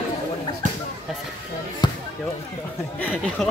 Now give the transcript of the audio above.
Yo.